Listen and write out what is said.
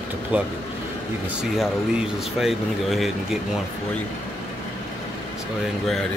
To pluck it. You can see how the leaves is fading. Let me go ahead and get one for you. Let's go ahead and grab